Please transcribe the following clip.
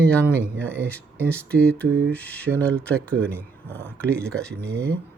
Yang ni, yang institutional tracker ni. Klik je kat sini.